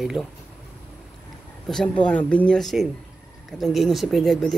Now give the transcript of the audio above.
For example, kanang venial sin. Katong giingon sa PDEG.